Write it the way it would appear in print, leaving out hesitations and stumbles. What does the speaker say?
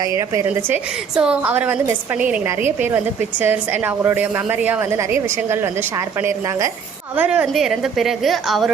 இழப்பு இருந்துச்சு. ஸோ அவரை வந்து மிஸ் பண்ணி இன்னைக்கு நிறைய பேர் வந்து பிக்சர்ஸ் அண்ட் அவங்களுடைய மெமரியாக வந்து நிறைய விஷயங்கள் வந்து ஷேர் பண்ணியிருந்தாங்க. அவர் வந்து இறந்த பிறகு அவர்.